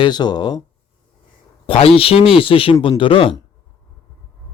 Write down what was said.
대해서 관심이 있으신 분들은